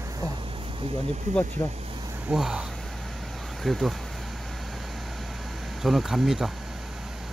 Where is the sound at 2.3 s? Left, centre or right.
Centre.